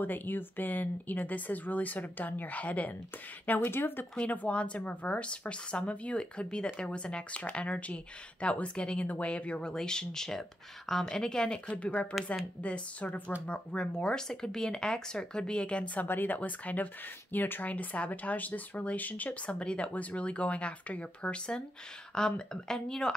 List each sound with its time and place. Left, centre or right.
0.0 s speech: left
3.4 s speech: left
4.1 s speech: left
16.1 s speech: left
19.6 s speech: left
19.9 s speech: left; by 23.1 s centre